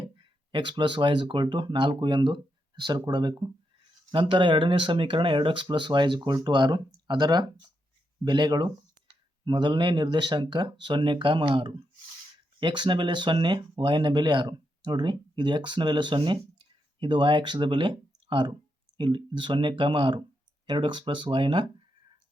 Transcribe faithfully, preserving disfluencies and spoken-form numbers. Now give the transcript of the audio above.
X plus y is equal to ನಾಲ್ಕು ಎಂದು ಹೆಸರು ಕೊಡಬೇಕು. ನಂತರ ಎರಡನೇ ಸಮೀಕರಣ ಎರಡು x plus y is equal to ಆರು, ಅದರ ಬೆಲೆಗಳು. ಮೊದಲನೇ ನಿರ್ದೇಶಾಂಕ ಸೊನ್ನೆ ಕಾಮ ಆರು, ಎಕ್ಸ್ನ ಬೆಲೆ ಸೊನ್ನೆ, ವಾಯ್ನ ಬೆಲೆ ಆರು. ನೋಡಿರಿ, ಇದು ಎಕ್ಸ್ನ ಬೆಲೆ ಸೊನ್ನೆ, ಇದು ವಾಯ್ ಅಕ್ಷದ ಬೆಲೆ ಆರು. ಇಲ್ಲಿ ಇದು ಸೊನ್ನೆ ಕಾಮ ಆರು, ಎರಡು ಎಕ್ಸ್ ಪ್ಲಸ್ ವಾಯ್ನ.